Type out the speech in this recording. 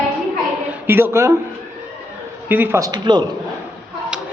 ఇది first floor.